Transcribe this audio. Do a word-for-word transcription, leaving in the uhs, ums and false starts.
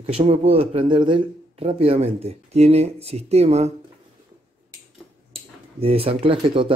Es que yo me puedo desprender de él rápidamente. Tiene sistema de desanclaje total.